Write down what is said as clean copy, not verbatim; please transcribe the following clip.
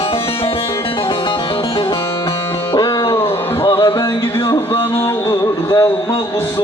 Oh, ana ben gidiyorum da ne olur kalma kusur.